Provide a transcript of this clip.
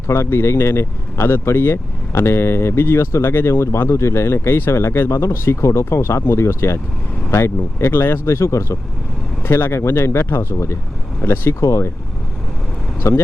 થોડાક દી રહીને એને આદત પડી છે. અને બીજી વસ્તુ, લગેજ હું જ બાંધું છું, એટલે એને કહીશ હવે લગેજ બાંધો ને શીખો ડોફા. હું સાતમો દિવસ છે આજ રાઈડનું, એકલા જશો તો શું કરશો? થેલા કંઈક મંજાવીને બેઠા હશો બધે. એટલે શીખો હવે, સમજ્યા?